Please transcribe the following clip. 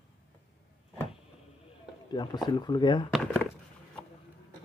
तो यहाँ पर सील खुल गया।